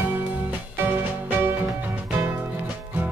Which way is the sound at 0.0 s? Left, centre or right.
Right.